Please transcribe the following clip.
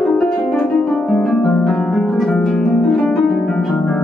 (no speech)